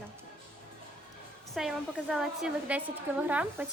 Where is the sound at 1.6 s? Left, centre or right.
Centre.